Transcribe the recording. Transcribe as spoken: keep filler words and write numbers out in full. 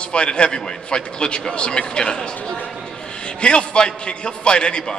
Fight at heavyweight, fight the Klitschko's. I mean, you know, he'll fight King. He'll fight anybody.